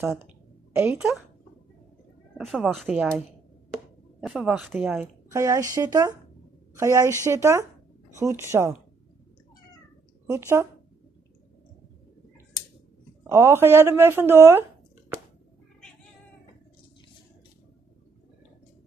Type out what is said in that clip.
Dat eten? Even wachten jij. Even wachten jij. Ga jij zitten? Ga jij zitten? Goed zo. Goed zo. Oh, ga jij ermee vandoor?